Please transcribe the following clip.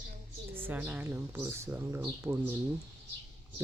ศาลาหลวงปู่สวงหลวงปู่หนุน